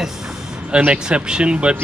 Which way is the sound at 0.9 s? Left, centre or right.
Right.